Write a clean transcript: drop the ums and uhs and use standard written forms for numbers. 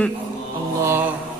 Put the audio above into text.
الله.